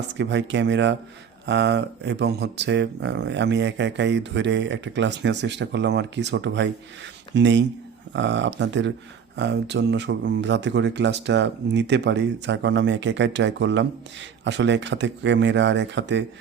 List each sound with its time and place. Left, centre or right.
0.2 s speech: right